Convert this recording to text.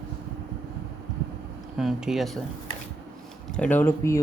ঠিক আছে। এটা হলো পি।